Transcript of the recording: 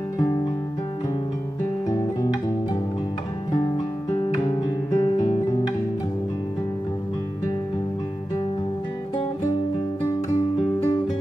(no speech)